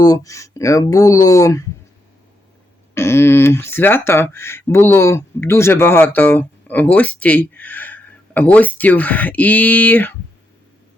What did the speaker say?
Було свято, було дуже багато гостів і.